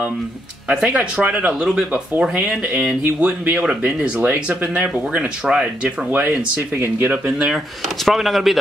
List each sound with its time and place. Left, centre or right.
0.7 s speech: centre
6.8 s speech: right
7.2 s speech: centre